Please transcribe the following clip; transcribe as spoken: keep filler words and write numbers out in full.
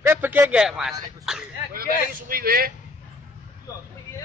Kowe begegek, Mas. Kowe suwi kowe.